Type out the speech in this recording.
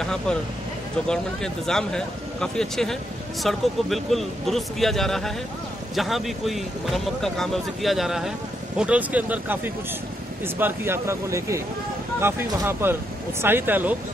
यहाँ पर जो गवर्नमेंट के इंतजाम है काफ़ी अच्छे हैं। सड़कों को बिल्कुल दुरुस्त किया जा रहा है, जहाँ भी कोई मरम्मत का काम है उसे किया जा रहा है। होटल्स के अंदर काफ़ी कुछ इस बार की यात्रा को लेके काफ़ी वहाँ पर उत्साहित है लोग।